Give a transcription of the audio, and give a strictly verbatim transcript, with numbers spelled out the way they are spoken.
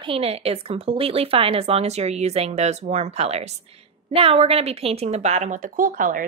Paint it is completely fine as long as you're using those warm colors. Now we're gonna be painting the bottom with the cool colors.